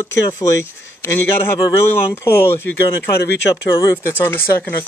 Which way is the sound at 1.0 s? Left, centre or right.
Left.